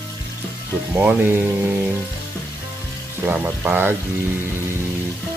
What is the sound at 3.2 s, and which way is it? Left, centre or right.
Speech, right.